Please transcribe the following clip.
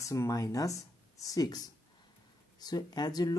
Minus 6. So as you look